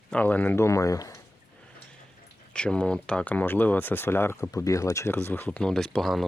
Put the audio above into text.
Але не думаю, чому так. А можливо, це солярка побігла через вихлопну, десь погано.